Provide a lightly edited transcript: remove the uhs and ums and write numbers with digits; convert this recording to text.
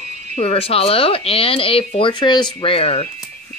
Reverse Holo, and a Fortress Rare.